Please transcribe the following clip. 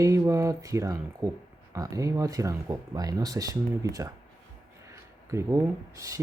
A와 D랑 곱, A와 D랑 곱 마이너스 16이죠. 그리고 C.